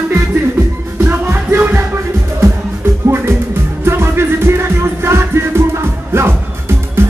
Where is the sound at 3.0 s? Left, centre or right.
Right.